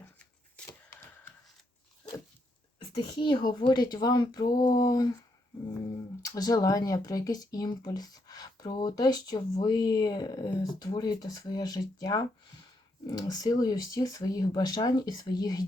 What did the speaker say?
Стихії говорять вам про желання, про якийсь імпульс, про те, що ви створюєте своє життя силою всіх своїх бажань і своїх.